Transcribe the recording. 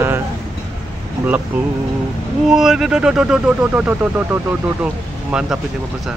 Melebu. Waduh, mantap ini pemirsa.